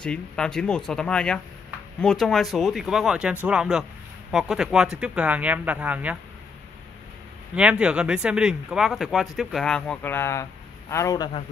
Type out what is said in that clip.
9 891 682 nhá. Một trong hai số thì các bác gọi cho em số nào cũng được, hoặc có thể qua trực tiếp cửa hàng nhà em đặt hàng nhá. Nhà em thì ở gần bến xe Mỹ Đình, các bác có thể qua trực tiếp cửa hàng hoặc là alo đặt hàng.